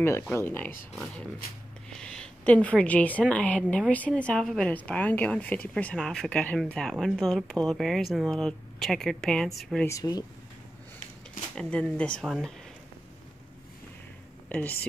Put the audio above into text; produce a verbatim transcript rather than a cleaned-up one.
Look really nice on him. Then for Jason, I had never seen this outfit, but it was buy one, get one fifty percent off. I got him that one, the little polar bears and the little checkered pants, really sweet. And then this one is super.